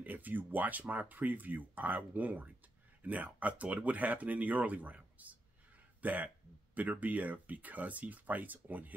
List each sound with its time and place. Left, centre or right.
0.0 s speech: right